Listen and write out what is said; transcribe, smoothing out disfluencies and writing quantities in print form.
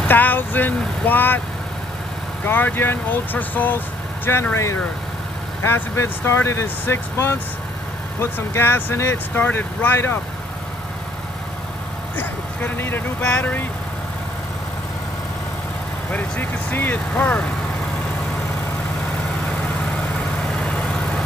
1,000 watt Guardian Ultrasol generator. Hasn't been started in 6 months. Put some gas in it, started right up. It's gonna need a new battery, but as you can see, it's purring.